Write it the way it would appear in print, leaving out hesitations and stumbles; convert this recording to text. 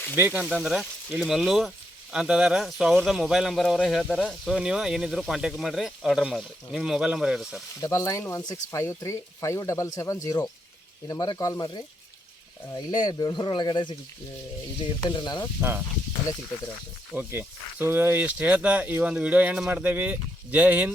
ಬೇಕಂತಂದ್ರೆ ಇಲ್ಲಿ ಮಲ್ಲು ಅಂತದಾರ. ಸೊ ಅವ್ರದ್ದು mobile number ಅವರ ಹೇಳ್ತಾರೆ. ಸೊ ನೀವು ಏನಿದ್ರು ಕಾಂಟ್ಯಾಕ್ಟ್ ಮಾಡಿರಿ, ಆರ್ಡರ್ ಮಾಡಿರಿ. ನಿಮ್ಮ ಮೊಬೈಲ್ ನಂಬರ್ ಹೇಳಿ ಸರ್. 9916535770. ಈ ನಂಬರಿಗೆ ಕಾಲ್ ಮಾಡಿರಿ. ಇಲ್ಲೇ ಬೆಂಗಳೂರು ಒಳಗಡೆ ಇದು ಇರ್ತೇನೆ ರೀ ನಾನು. ಅಲ್ಲೇ ಸಿಗ್ತೈತೆ ರೀ ಔಷಧಿ. ಓಕೆ, ಸೊ ಇಷ್ಟು ಹೇಳ್ತಾ ಈ ಒಂದು ವಿಡಿಯೋ ಎಂಡ್ ಮಾಡ್ತೇವೆ. ಜೈ ಹಿಂದ್.